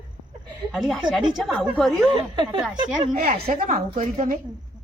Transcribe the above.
અલી આશાડી, ચમ આવું કર્યું? આ તો આશિયા. એ આશા, ચમ આવું કર્યું તમે?